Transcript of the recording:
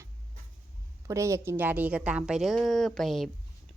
ผู้ใดอยากกินยาดีก็ตามไปเด้อไป